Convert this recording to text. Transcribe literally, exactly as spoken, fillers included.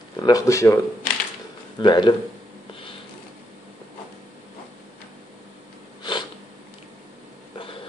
ناخذ شي معلم.